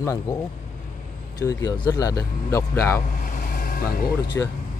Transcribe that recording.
Bằng gỗ, chơi kiểu rất là độc đáo, bằng gỗ được chưa?